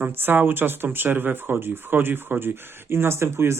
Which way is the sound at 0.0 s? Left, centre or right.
Right.